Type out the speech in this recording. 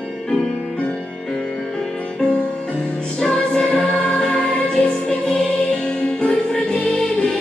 Що за радість мені, будь в родині.